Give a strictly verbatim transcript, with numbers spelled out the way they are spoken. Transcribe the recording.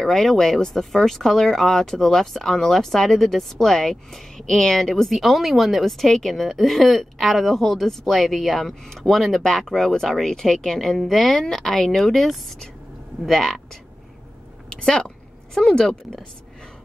Right away. It was the first color uh, to the left on the left side of the display, and it was the only one that was taken out of the whole display. The um, one in the back row was already taken, and then I noticed that. So someone's opened this.